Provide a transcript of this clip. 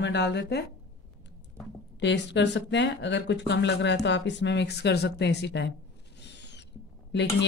में डाल देते हैं। टेस्ट कर सकते हैं, अगर कुछ कम लग रहा है तो आप इसमें मिक्स कर सकते हैं इसी टाइम। लेकिन ये।